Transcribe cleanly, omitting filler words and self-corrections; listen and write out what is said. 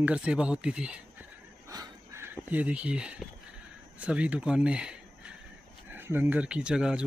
लंगर सेवा होती थी। ये देखिए सभी दुकानें, लंगर की जगह जो।